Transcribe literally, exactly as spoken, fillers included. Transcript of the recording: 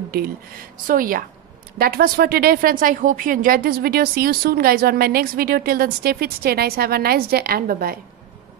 Deal. So yeah, that was for today, friends. I hope you enjoyed this video. See you soon, guys, on my next video. Till then, stay fit, stay nice, have a nice day, and bye bye.